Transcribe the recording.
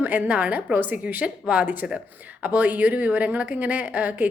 എന്നാണ് പ്രോസിക്യൂഷൻ വാദിച്ചത്. അപ്പോൾ ഈ ഒരു വിവരങ്ങളൊക്കെ ഇങ്ങനെ